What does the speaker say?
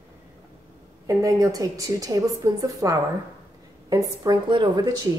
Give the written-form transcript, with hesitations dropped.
And then you'll take 2 tablespoons of flour and sprinkle it over the cheese.